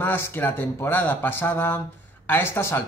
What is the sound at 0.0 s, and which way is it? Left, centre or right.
Speech, left.